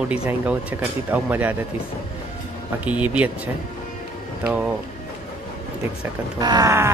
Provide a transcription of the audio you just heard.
Design का अच्छा करती तो और मजा आ जाती। बाकी ये भी अच्छा है, तो देख सकत हो।